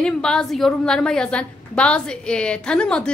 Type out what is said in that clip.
Benim bazı yorumlarıma yazan bazı tanımadığım